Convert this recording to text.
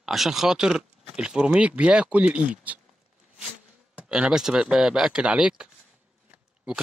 عشان خاطر الفورميك بياكل الايد. أنا بس بأكد عليك.